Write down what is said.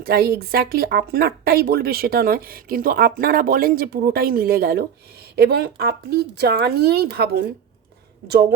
তাই এক্স্যাক্টলি আপনারটাই বলবে সেটা নয়, কিন্তু আপনারা বলেন যে পুরোটাই মিলে গেল। এবং আপনি যা নিয়েই ভাবুন,